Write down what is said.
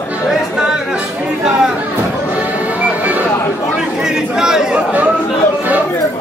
Questa è una sfida unica in Italia.